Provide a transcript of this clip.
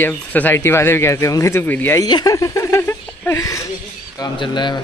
अब सोसाइटी वाले भी कहते होंगे तो फिर आई है। काम चल रहा है।